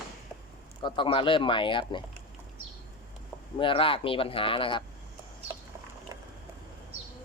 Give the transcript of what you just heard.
ก็ต้องมาเริ่มใหม่ครับเนี่ย เมื่อรากมีปัญหานะครับ